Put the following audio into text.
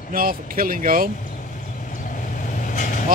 North of Killingholme.